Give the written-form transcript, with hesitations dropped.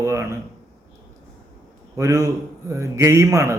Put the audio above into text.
ഒരു ഗെയിമാണ്.